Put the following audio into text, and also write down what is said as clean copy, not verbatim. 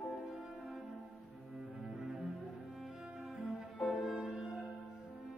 (no speech)